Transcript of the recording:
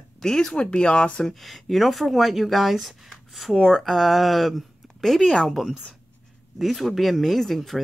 These would be awesome. You know for what, you guys? For baby albums. These would be amazing for